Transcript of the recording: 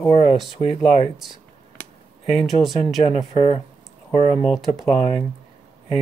Aura, sweet lights. Angels in Jennifer, aura multiplying.